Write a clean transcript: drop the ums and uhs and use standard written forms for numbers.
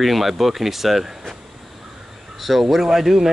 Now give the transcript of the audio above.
Reading my book, and he said, so what do I do, man?